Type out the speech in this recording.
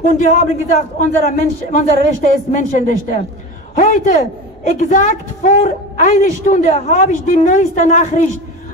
Und die haben gesagt, unsere Rechte ist Menschenrechte. Heute, exakt vor einer Stunde, habe ich die neueste Nachricht.